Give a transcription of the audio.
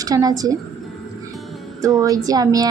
অনুষ্ঠান আছে। তো ওই যে আমি।